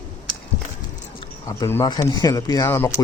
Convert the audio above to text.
เอาเป็นว่าแค่นี้แล้วพี่นะเรามาคุย